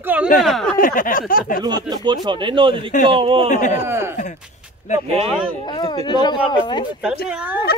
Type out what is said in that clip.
Luag tias npua tshom dev noj ces li koj.